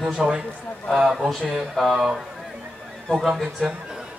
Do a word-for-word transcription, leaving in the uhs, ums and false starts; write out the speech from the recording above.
সবাই বসে প্রোগ্রাম দেখছেন।